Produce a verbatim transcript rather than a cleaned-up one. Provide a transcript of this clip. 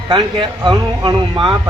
કારણ કે અણુ અણુમાં.